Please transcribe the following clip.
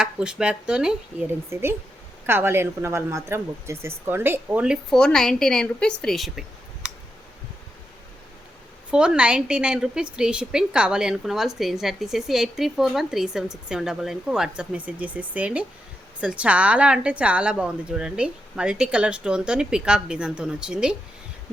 Push బ్యాక్తోనే ear rings ఇది. కావాలి అనుకున్న వాళ్ళు మాత్రం బుక్ చేసేసుకోండి. Only ₹499, free shipping. ₹499, free shipping. కావాలి అనుకున్న వాళ్ళు స్క్రీన్ షాట్ తీసేసి 8341376799కు వాట్సాప్ మెసేజ్ చేసేసేయండి. అసలు చాలా అంటే చాలా బాగుంది చూడండి. మల్టీ కలర్ స్టోన్తో పికాక్ డిజైన్తో వచ్చింది.